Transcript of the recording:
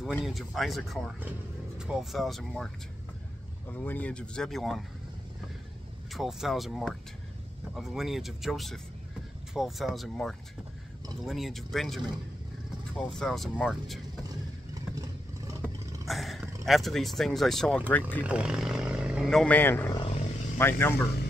The lineage of Issachar, 12,000 marked. Of the lineage of Zebulon, 12,000 marked. Of the lineage of Joseph, 12,000 marked. Of the lineage of Benjamin, 12,000 marked. After these things I saw a great people, whom no man might number.